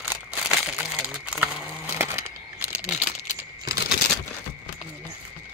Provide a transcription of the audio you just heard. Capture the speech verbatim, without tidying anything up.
ใส่ลายอีกจ้า นี่ นี่นะ